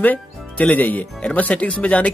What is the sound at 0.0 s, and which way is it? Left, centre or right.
Speech, left.